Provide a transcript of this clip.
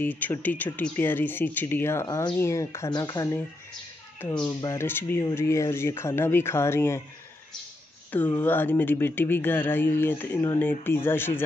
छोटी छोटी प्यारी सी चिड़िया आ गई हैं खाना खाने। तो बारिश भी हो रही है और ये खाना भी खा रही हैं। तो आज मेरी बेटी भी घर आई हुई है, तो इन्होंने पिज़्ज़ा शीज़ा।